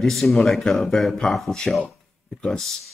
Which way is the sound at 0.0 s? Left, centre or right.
Centre.